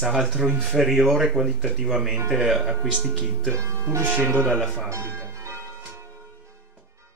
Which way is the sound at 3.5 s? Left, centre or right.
Right.